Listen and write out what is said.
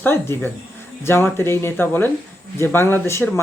দিবেন। জামাতের এই নেতা বলেন যে বাংলাদেশের।